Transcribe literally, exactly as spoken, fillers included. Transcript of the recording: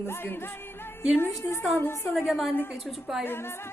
Gündür. yirmi üç Nisan Ulusal Egemenlik ve Çocuk Bayramımız.